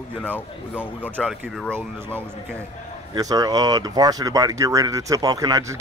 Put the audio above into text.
You know, we're gonna try to keep it rolling as long as we can. Yes, sir. The varsity about to get ready to tip off. Can I just